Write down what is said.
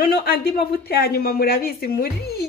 Noneho andi mavuta ya nyuma murabizi muri.